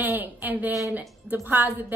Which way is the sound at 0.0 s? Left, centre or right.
Right.